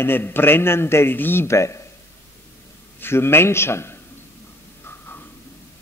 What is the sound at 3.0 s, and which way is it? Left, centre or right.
A man's voice, left.